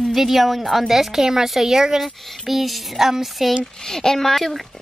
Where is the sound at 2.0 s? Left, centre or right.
Centre.